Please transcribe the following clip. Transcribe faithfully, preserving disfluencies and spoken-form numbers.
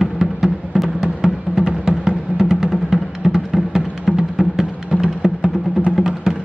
(no speech)